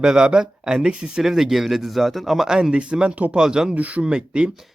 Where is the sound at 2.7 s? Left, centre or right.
Right.